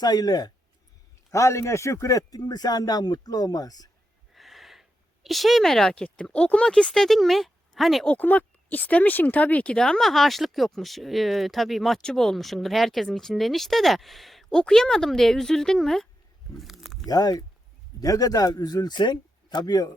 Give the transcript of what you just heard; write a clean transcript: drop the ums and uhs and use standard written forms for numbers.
Sayılı. Haline şükrettin mi senden mutlu olmaz. Bir şey merak ettim. Okumak istedin mi? Hani okumak istemişsin tabii ki de ama harçlık yokmuş. Tabii mahcup olmuşsundur herkesin içinden işte de. Okuyamadım diye üzüldün mü? Ya ne kadar üzülsen tabii.